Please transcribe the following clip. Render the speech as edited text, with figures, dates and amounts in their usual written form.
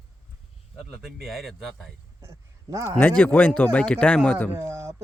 એટલે તમે બે હારે જ જાતા હશો. ના. નજીક હોય ને તો, બાકી ટાઈમ હોય તો.